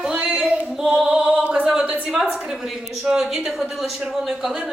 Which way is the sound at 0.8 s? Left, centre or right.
Centre.